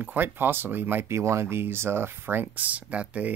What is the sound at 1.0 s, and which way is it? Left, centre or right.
Speech, right.